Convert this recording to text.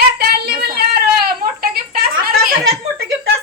आणली म्हणल्यावर मोठं गिफ्ट असणार की. आता सगळ्यात मोठं गिफ्ट.